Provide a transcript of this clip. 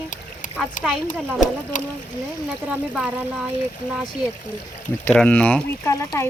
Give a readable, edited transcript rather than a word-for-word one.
आज टाइम झाला आम्हाला, 2 वाजले, नाहीतर आम्ही 12ला 1ला अशी येतो. मित्रांनो, विकायला टाइम.